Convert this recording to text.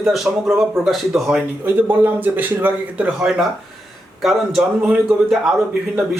সমগ্রভাবে প্রকাশিত হয়নি। ওই যে বললাম যে বেশিরভাগই ক্ষেত্রে হয় না, কারণ জন্মভূমি কবিতা আরও বিভিন্ন।